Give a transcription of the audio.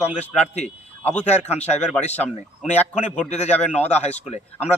কংগ্রেস প্রার্থী আবু তাহের খান সাহেবের বাড়ির সামনে। উনি এক্ষুনি ভোট দিতে যাবেন নওদা হাই স্কুলে। আমরা।